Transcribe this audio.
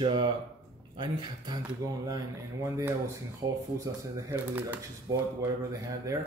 I didn't have time to go online, and one day I was in Whole Foods. I said, the hell with it. I just bought whatever they had there.